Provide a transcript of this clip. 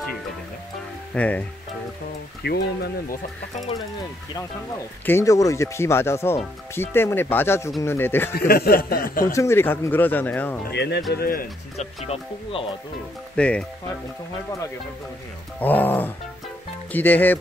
이거든요. 네. 그래서 비 오면은 뭐 딱정벌레는 비랑 상관없어. 개인적으로 이제 비 맞아서 비 때문에 맞아 죽는 애들 가끔 있어요. 곤충들이 가끔 그러잖아요. 얘네들은 진짜 비가 폭우가 와도 네. 엄청 활발하게 활동을 해요. 아, 기대해.